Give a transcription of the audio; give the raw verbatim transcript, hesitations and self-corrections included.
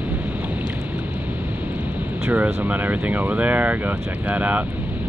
Tourism and everything over there. Go check that out.